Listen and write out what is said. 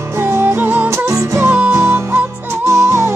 Let every step I take.